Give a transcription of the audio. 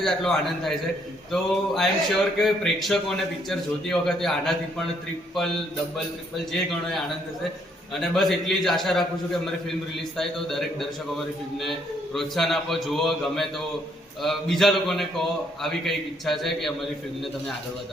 આટલો આનંદ થાય છે, તો આઈ એમ શ્યોર કે પ્રેક્ષકોને પિક્ચર જોતી વખતે આનાથી પણ triple, double, triple જે ગણો એ આનંદ થશે. અને બસ એટલી જ આશા રાખું છું કે અમારી ફિલ્મ રિલીઝ થાય તો દરેક દર્શકો અમારી ફિલ્મને પ્રોત્સાહન આપો, જુઓ, ગમે તો બીજા લોકોને કહો. આવી કંઈક ઈચ્છા છે કે અમારી ફિલ્મને તમે આગળ વધારો.